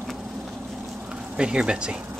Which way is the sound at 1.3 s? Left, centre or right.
Centre.